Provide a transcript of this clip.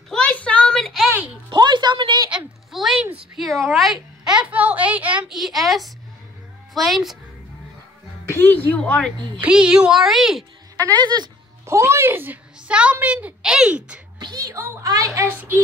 Poise Salmon 8. Poise Salmon 8 and Flames Pure, all right? F-L-A-M-E-S. Flames. P-U-R-E. P-U-R-E. And this is Poise Salmon 8. P-O-I-S-E.